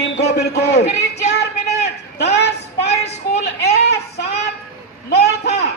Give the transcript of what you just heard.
Team को बिल्कुल। आखिरी 4 minute 10 pi school ए 7 9 था।